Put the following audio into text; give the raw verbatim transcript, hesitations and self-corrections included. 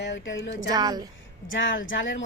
ওইটা হইলো জাল। জাল, জালের।